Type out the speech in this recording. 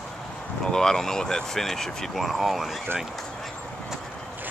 Although I don't know with that finish if you'd want to haul anything.